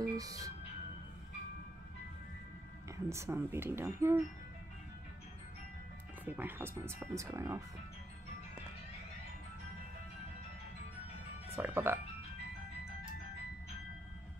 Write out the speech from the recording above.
And some beading down here. I think my husband's phone's going off. Sorry about that.